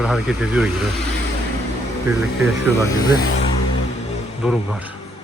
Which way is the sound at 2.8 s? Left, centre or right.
Centre.